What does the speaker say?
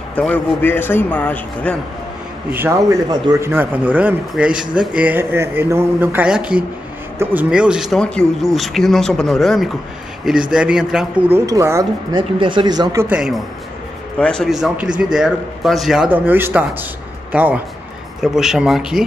Então eu vou ver essa imagem, tá vendo? E já o elevador que não é panorâmico, é esse daqui, não cai aqui. Então os meus estão aqui, os que não são panorâmicos, eles devem entrar por outro lado, né? Que não tem essa visão que eu tenho, ó. Então essa visão que eles me deram baseada ao meu status, tá, ó. Então eu vou chamar aqui.